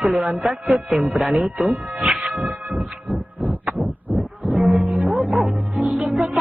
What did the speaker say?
Que levantarse tempranito.